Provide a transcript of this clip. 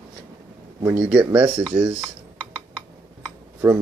When you get messages from